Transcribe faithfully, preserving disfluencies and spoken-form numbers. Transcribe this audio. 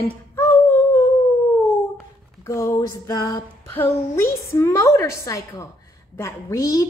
oh goes the police motorcycle that Reed.